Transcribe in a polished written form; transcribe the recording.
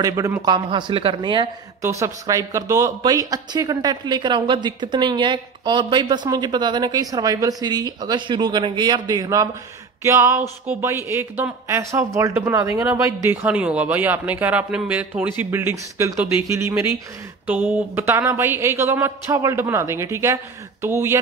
बड़े बड़े मुकाम हासिल करने हैं, तो सब्सक्राइब कर दो भाई, अच्छे कंटेंट लेकर आऊंगा, दिक्कत नहीं है। और भाई बस मुझे बता देना कहीं सर्वाइवल सीरीज अगर शुरू करेंगे यार, देखना क्या उसको भाई एकदम ऐसा वर्ल्ड बना देंगे ना भाई, देखा नहीं होगा भाई आपने। खैर आपने मेरे थोड़ी सी बिल्डिंग स्किल तो देख ही ली मेरी, तो बताना भाई एकदम अच्छा वर्ल्ड बना देंगे, ठीक है। तो यार।